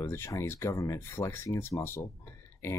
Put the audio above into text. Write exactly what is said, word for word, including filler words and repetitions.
The Chinese government flexing its muscle.